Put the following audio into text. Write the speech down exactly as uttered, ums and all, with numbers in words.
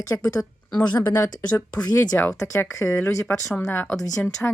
Tak jakby to można by nawet, że powiedział, tak jak ludzie patrzą na odwdzięczanie.